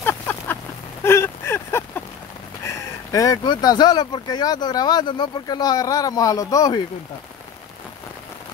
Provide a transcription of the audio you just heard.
Kunta, solo porque yo ando grabando, no porque los agarráramos a los dos, Kunta.